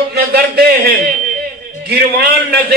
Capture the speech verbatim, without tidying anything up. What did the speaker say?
नजरदे हैं, गिरवान नजर।